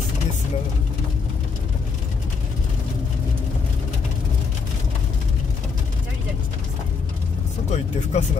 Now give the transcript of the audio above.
すげえ砂が。ジャリジャリしてますね。外行ってふかすな。